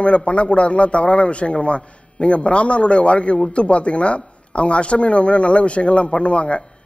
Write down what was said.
நவமியில பண்ணக்கூடாதுன்னா தவறான விஷயங்கள்மா. நீங்கள் பிராமணர்களுடைய வாழ்க்கையை உத்து பார்த்தீங்கன்னா அவங்க அஷ்டமி நவமியில நல்ல விஷயங்கள்லாம் பண்ணுவாங்க.